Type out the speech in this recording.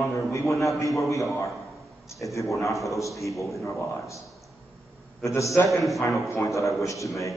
We would not be where we are if it were not for those people in our lives. But the second final point that I wish to make